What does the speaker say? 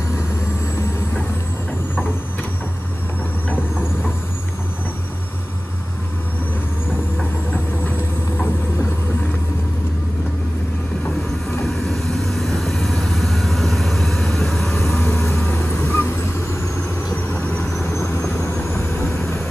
(no speech)